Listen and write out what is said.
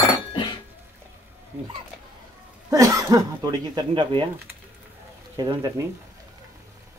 थोडीशी चटणी टाकूया, शेजवान चटणी.